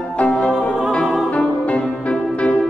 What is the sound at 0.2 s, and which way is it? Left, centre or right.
Music, left.